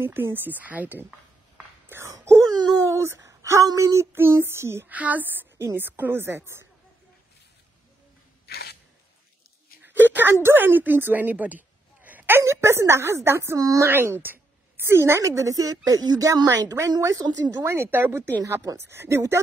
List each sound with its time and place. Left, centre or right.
0.0 s a woman's voice: right
1.9 s speech: right
2.1 s wail: right
3.2 s a woman's voice: right
4.9 s a woman's voice: centre
10.1 s a woman's voice: right
12.4 s a woman's voice: right
13.8 s a woman's voice: right
17.6 s a woman's voice: right